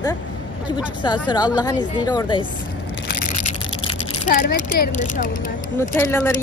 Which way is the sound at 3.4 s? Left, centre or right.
Left.